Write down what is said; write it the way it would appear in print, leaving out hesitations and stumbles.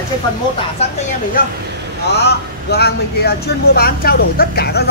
Trên phần mô tả sẵn cho anh em mình nhá. Đó, cửa hàng mình thì chuyên mua bán trao đổi tất cả các.